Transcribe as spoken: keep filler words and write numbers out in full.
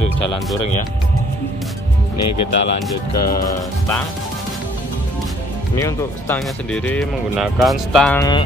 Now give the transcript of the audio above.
Untuk jalan touring ya. Ini kita lanjut ke stang. Ini untuk stangnya sendiri menggunakan stang.